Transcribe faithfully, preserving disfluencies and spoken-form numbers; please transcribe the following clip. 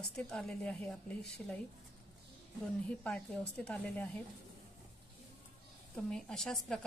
व्यवस्थित आलेली आहे आपली शिलाई, दोन्ही पार्ट व्यवस्थित आलेले आहेत. तुम्ही अशाच प्रकारे.